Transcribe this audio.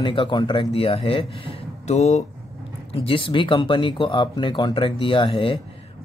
का कॉन्ट्रैक्ट दिया है, तो जिस भी कंपनी को आपने कॉन्ट्रैक्ट दिया है।